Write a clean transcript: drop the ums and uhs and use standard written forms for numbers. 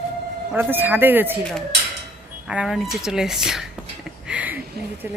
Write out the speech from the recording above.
ওরা তো ছাদে গেছিলো আর আমরা নিচে চলে এসেছি, নিচে চলে।